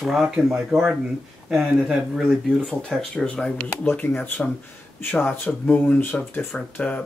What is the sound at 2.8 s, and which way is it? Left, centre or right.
Speech, centre.